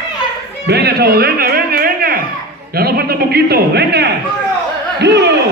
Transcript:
Venga, chavos, venga, venga, venga. Ya nos falta poquito, venga. ¡Duro!